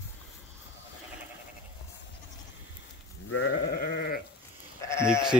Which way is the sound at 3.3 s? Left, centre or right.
Left.